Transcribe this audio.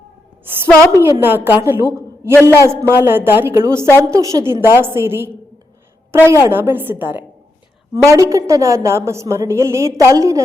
ಸ್ವಾಮಿಯನ್ನ ಕಾಣಲು ಎಲ್ಲ ಮಾಲಾಧಾರಿಗಳು ಸಂತೋಷದಿಂದ ಸೇರಿ ಪ್ರಯಾಣ ಬೆಳೆಸಿದ್ದಾರೆ. ಮಣಿಕಂಠನ ನಾಮಸ್ಮರಣೆಯಲ್ಲಿ ತಲ್ಲೀನ.